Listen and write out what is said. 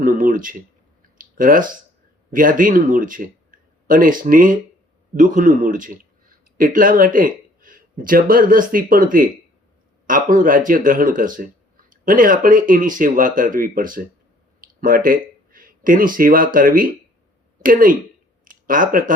મૂળ છે, રસ વ્યાધિનું મૂળ છે અને સ્નેહ દુઃખનું મૂળ છે. એટલા માટે જબરદસ્તી પણ તે આપણું રાજ્ય ગ્રહણ કરશે અને આપણે એની સેવા કરવી પડશે. માટે તેની સેવા કરવી કે નહીં, આ પ્રકાર.